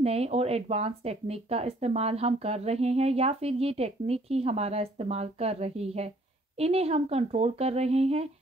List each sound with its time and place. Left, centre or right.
0.0 s speech: right